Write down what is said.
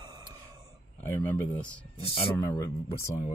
I remember this. I don't remember what song it was.